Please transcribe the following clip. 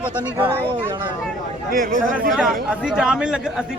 پتہ نہیں کیہڑا ہو جانا۔ گھیر لو۔ سر، اسیں جام ہی لگ اسیں۔